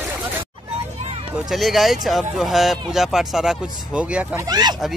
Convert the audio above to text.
तो चलिए गाइस, अब जो है पूजा पाठ सारा कुछ हो गया कंप्लीट। अभी।